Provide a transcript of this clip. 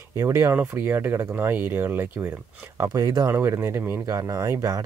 എവിടെയാണോ ഫ്രീ ആയിട്ട് കിടക്കുന്ന ആ ഏരിയകളിലേക്ക് വരുന്നു. അപ്പോൾ ഇതാണ് വരുന്നതിന്റെ മെയിൻ കാരണം. ആ ഈ ബാഡ്.